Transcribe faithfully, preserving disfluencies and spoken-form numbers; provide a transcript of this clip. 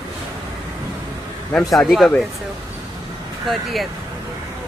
Ma'am शादी कब है? थर्टीएथ।